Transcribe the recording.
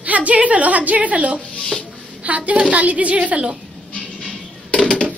হাত ঝেড়ে ফেলো, হাত ঝেড়ে ফেলো, হাতে তালিতে ঝেড়ে ফেলো।